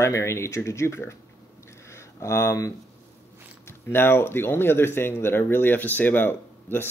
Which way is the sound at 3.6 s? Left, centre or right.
Left.